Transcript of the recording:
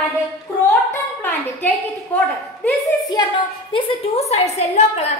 Croton plant, take it croton. This is here now, this is two sides yellow color.